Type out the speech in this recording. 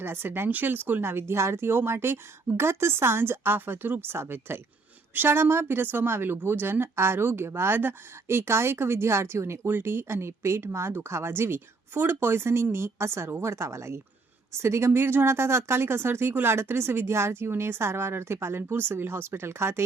Residential સ્કૂલના વિદ્યાર્થીઓ માટે ગત સાંજ આફતરૂપ સાબિત થઈ. શાળામાં પીરસવામાં આવેલું ભોજન આરોગ્ય બાદ એકાએક વિદ્યાર્થીઓને ઉલટી અને પેટમાં દુખાવા જેવી ફૂડ પોઈઝનિંગની અસરો વર્તાવા લાગી. સ્થિતિ ગંભીર જણાતા તાત્કાલિક અસરથી કુલ 38 વિદ્યાર્થીઓને સારવાર અર્થે પાલનપુર સિવિલ હોસ્પિટલ ખાતે.